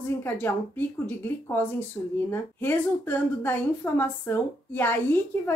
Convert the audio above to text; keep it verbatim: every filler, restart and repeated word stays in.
Desencadear um pico de glicose e insulina, resultando na inflamação, e aí que vai